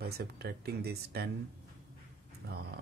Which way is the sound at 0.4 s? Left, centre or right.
Right.